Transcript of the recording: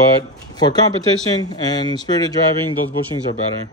But for competition and spirited driving, those bushings are better.